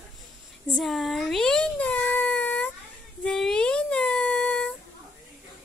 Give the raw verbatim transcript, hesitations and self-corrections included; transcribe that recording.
Zarina! Zarina!